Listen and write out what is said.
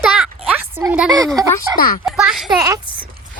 X আমি ডাকবো 5টা, 5টা এক্স।